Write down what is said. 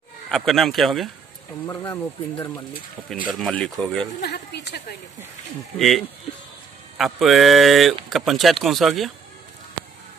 आपका नाम क्या हो गया? हमार नाम उपेंद्र मल्लिक। उपेंद्र मल्लिक हो गया। ये आप का पंचायत कौन सा हो गया?